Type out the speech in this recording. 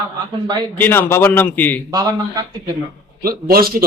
আপন ভাই। কি নাম, বাবার নাম কি? বাবার নাম কার্তিক দেবনাথ। বয়স কত?